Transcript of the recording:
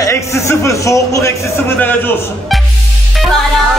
-0, soğukluk -0 derece olsun.